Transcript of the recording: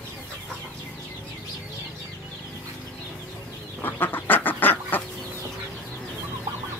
(no speech)